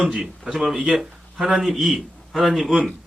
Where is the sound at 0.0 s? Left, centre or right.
Centre.